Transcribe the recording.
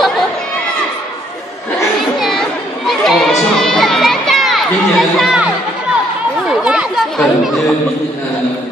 哦，希望明年，对，因为明年。